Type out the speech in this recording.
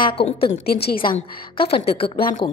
Cũng từng tiên tri rằng các phần tử cực đoan của